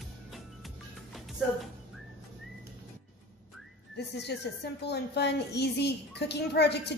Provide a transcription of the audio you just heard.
So this is just a simple and fun, easy cooking project to